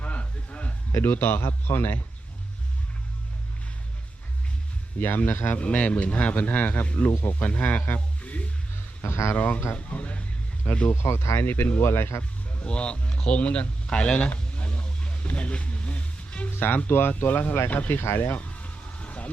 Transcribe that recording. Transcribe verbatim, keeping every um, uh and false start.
ไปดูต่อครับข้อไหน ย้ำนะครับ แม่หมื่นห้าพันห้าครับ ลูกหกพันห้าครับ ราคาร้องครับ แล้วดูคอกท้ายนี่เป็นวัวอะไรครับ วัวโค้งเหมือนกัน ขายแล้วนะ สามตัวตัวละเท่าไหร่ครับที่ขายแล้ว